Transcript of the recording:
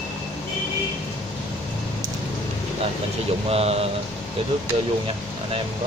Đây, mình sử dụng cái thước vuông nha anh em.